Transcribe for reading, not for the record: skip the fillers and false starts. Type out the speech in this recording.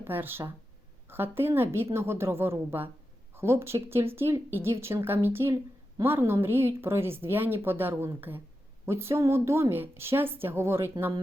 Перша. Хатина бідного дроворуба. Хлопчик Тільтіль і дівчинка Мітіль марно мріють про різдвяні подарунки. У цьому домі щастя, говорить нам.